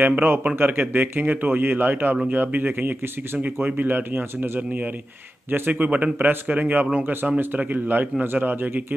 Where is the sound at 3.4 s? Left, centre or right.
Right.